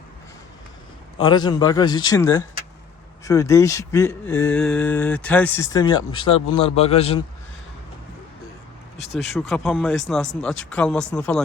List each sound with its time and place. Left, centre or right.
1.2 s speech: centre
9.0 s speech: left
9.3 s speech: centre